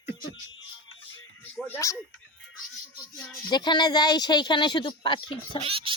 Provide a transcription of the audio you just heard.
যেখানে যাই সেইখানে শুধু পাখির।